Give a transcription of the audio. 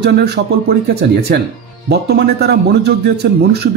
যানের সফল পরীক্ষা চালিয়েছেন। বর্তমানে তারা মনোযোগ দিয়েছেন মনুষ্য।